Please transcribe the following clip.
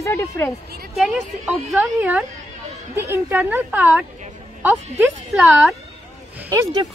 A difference. Can you observe here? The internal part of this flower is different.